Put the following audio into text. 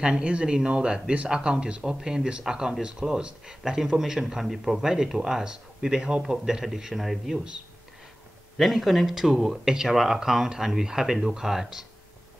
Can easily know that this account is open, this account is closed. That information can be provided to us with the help of data dictionary views. Let me connect to HR account and we have a look at.